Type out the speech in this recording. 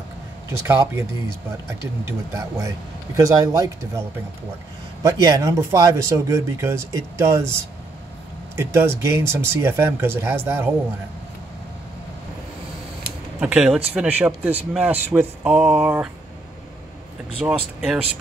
Just copying these, but I didn't do it that way because I like developing a port. But yeah, number 5 is so good because it does gain some CFM because it has that hole in it. Okay, let's finish up this mess with our exhaust airspeed.